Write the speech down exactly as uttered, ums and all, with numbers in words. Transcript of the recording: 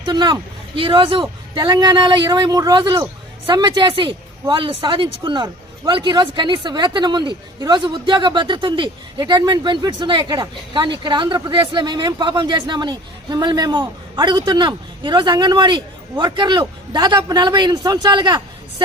చెప్తున్నాం. ఈరోజు తెలంగాణలో ఇరవై మూడు రోజులు సమ్మె చేసి వాళ్ళు సాధించుకున్నారు. వాళ్ళకి ఈరోజు కనీస వేతనం ఉంది, ఈరోజు ఉద్యోగ భద్రత ఉంది, రిటైర్మెంట్ బెనిఫిట్స్ ఉన్నాయి ఇక్కడ. కానీ ఇక్కడ ఆంధ్రప్రదేశ్లో మేమేం పాపం చేసినామని మిమ్మల్ని మేము అడుగుతున్నాం. ఈరోజు అంగన్వాడీ వర్కర్లు దాదాపు నలభై ఎనిమిది సంవత్సరాలుగా.